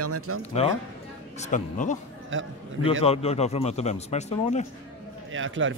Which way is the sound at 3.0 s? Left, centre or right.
Left.